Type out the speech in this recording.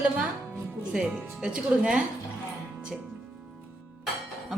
இல்லைம்மா? சரி, வச்சு கொடுங்க. சரி.